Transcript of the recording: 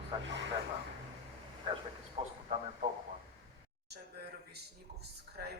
Postacią chleba. Też w jakiś sposób damy pokłon. Potrzeby rówieśników z krajów.